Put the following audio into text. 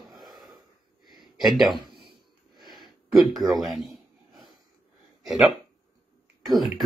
Head down. Good girl, Annie. Head up. Good girl.